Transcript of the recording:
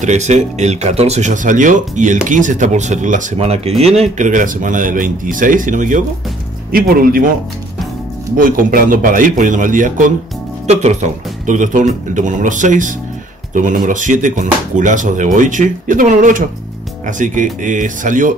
13, el 14 ya salió y el 15 está por salir la semana que viene, creo que la semana del 26, si no me equivoco. Y por último, voy comprando para ir poniéndome al día con Doctor Stone. Doctor Stone, el tomo número 6, tomo número 7 con los culazos de Boichi y el tomo número 8. Así que salió